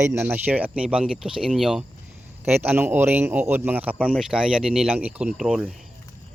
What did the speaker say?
Na na-share at naibanggit ko sa inyo, kahit anong uring uod mga ka-farmers, kaya din nilang i-control.